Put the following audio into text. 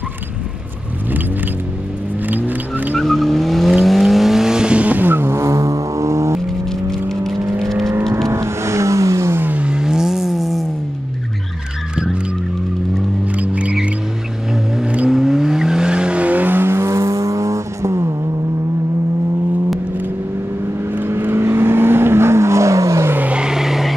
(no speech)